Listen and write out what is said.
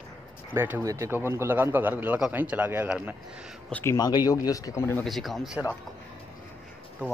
बैठे हुए थे, क्योंकि उनको लगा उनका घर लड़का कहीं चला गया घर में, उसकी माँ गई होगी उसके कमरे में किसी काम से रात को। तो।